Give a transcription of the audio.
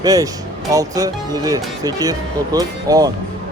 5, 6, 7, 8, 9, 10.